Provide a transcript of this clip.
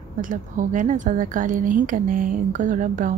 मतलब हो गए ना, ज़्यादा काले नहीं करने हैं इनको, थोड़ा ब्राउन।